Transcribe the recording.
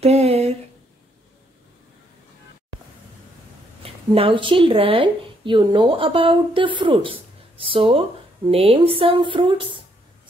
Pear. Now children, you know about the fruits. So name some fruits.